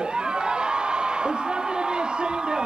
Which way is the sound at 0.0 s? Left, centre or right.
Right.